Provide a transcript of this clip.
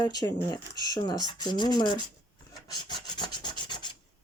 Nie, 13 numer.